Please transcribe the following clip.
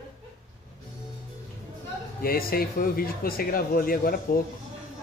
E esse aí foi o vídeo que você gravou ali agora há pouco.